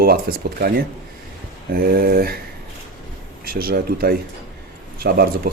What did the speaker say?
Łatwe spotkanie. Myślę, że tutaj trzeba bardzo